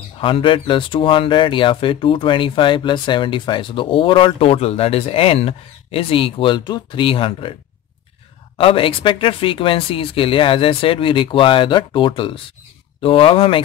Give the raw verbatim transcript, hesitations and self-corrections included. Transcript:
hundred plus two hundred या फिर two twenty five plus seventy five. So the overall total, that is N, is equal to three hundred. अब expected frequencies के लिए, as I said, we require the totals. तो अब हम।